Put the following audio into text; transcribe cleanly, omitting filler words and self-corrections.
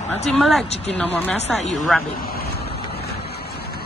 I think I like chicken no more. I start eat rabbit.